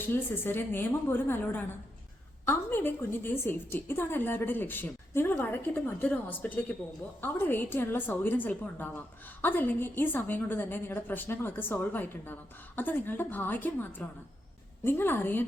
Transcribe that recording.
Caesarean നിയമം പോലും അലോഡാണ്. അമ്മയുടെയും കുഞ്ഞിന്റെയും സേഫ്റ്റി, ഇതാണ് എല്ലാവരുടെയും ലക്ഷ്യം. നിങ്ങൾ വഴക്കിട്ട് മറ്റൊരു ഹോസ്പിറ്റലിലേക്ക് പോകുമ്പോൾ അവിടെ വെയിറ്റ് ചെയ്യാനുള്ള സൗകര്യം ചിലപ്പോൾ ഉണ്ടാവാം. അതല്ലെങ്കിൽ ഈ സമയം കൊണ്ട് തന്നെ നിങ്ങളുടെ പ്രശ്നങ്ങളൊക്കെ സോൾവ് ആയിട്ടുണ്ടാവാം. അത് നിങ്ങളുടെ ഭാഗ്യം മാത്രമാണ്. നിങ്ങൾ അറിയേണ്ട.